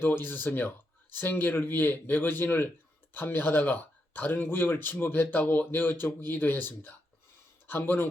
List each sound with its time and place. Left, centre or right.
0.0 s speech: left